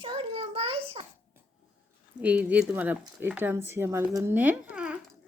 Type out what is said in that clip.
এই যে তোমার এটা আনছি আমার জন্যে।